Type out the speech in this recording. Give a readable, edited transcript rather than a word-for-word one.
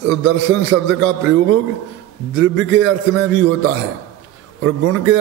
दर्शन शब्द का प्रयोग द्रव्य के अर्थ में भी होता है और गुण के।